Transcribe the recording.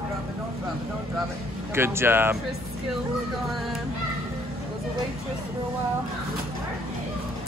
Drop it, don't drop it, don't drop it. Good job. Waitress skills gone. Was a waitress for a while.